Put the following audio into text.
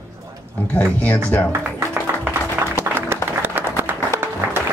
Okay, hands down.